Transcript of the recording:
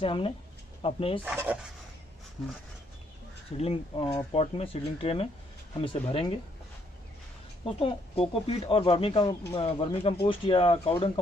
हमने अपने इस सीडलिंग पॉट में, सीडलिंग ट्रे में हम इसे भरेंगे। दोस्तों कोकोपीट और वर्मी कंपोस्ट या काउडंग।